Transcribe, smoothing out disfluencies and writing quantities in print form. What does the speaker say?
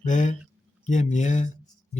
Ve gemiye.